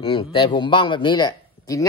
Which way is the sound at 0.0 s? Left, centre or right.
Centre.